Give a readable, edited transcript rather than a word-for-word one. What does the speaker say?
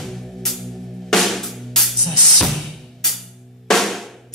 За сей.